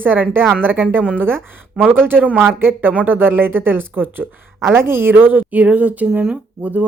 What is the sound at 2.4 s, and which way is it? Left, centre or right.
Speech, right.